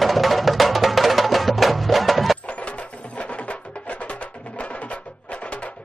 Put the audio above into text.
(no speech)